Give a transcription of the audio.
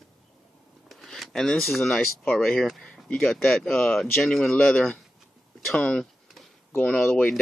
And this is a nice part right here. You got that genuine leather tongue going all the way down.